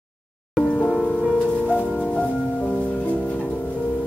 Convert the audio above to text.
(no speech)